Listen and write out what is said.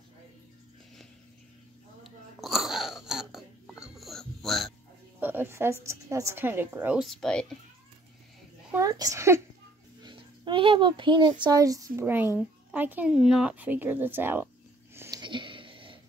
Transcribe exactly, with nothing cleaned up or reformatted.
Uh, that's, that's kind of gross, but works. I have a peanut-sized brain. I cannot figure this out.